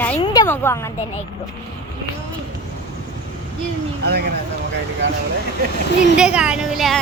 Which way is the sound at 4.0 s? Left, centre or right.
Right.